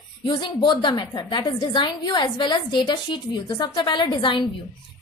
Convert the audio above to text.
Using both the method, that is design view as well as data sheet view. तो सबसे पहले design view.